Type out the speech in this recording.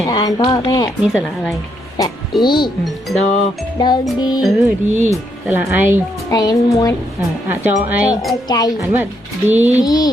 อ่านพ่อแม่ นี่สระอะไร สระอี ดอ เดินดี เออดีสระไอ แต่ม้วน อ่ะจอไอ ใจ อ่านว่าดี ดี